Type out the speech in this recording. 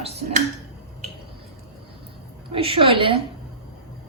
Ve şöyle.